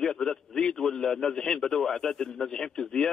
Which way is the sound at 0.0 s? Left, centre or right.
Centre.